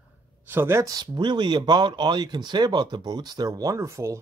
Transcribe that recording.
So that's really about all you can say about the boots. They're wonderful.